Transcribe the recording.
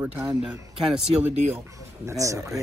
Overtime to kind of seal the deal. That's so crazy.